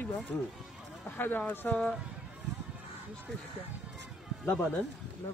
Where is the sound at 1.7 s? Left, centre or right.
Centre.